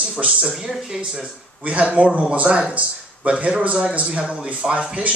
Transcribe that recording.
See, for severe cases, we had more homozygous, but heterozygous, we had only 5 patients.